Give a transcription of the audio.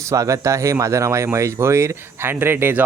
स्वागत आहे. माझं नाव आहे महेश भोईर. 100 डेज.